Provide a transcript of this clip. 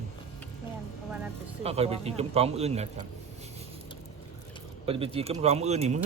แม่นเพราะว่านั้นไปซื้อ ถ้าเคยไปจีเข็มสองมื้ออื่นนะครับ ไปจีเข็มสองมื้ออื่นนี่มื้อ